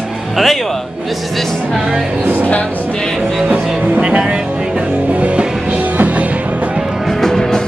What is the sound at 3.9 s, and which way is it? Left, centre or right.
Speech, right.